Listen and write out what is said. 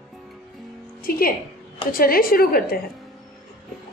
ठीक है, तो चलिए शुरू करते हैं।